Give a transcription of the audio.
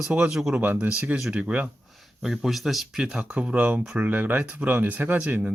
소가죽으로 만든 시계줄이고요. 여기 보시다시피 dark brown, black, light brown 이 세 가지 있는데.